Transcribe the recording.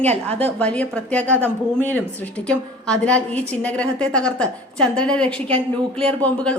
അത് വലിയ പ്രത്യാഘാതം ഭൂമിയിലും സൃഷ്ടിക്കും. അതിനാൽ ഈ ഛിന്നഗ്രഹത്തെ തകർത്ത് ചന്ദ്രനെ രക്ഷിക്കാൻ ന്യൂക്ലിയർ ബോംബുകൾ.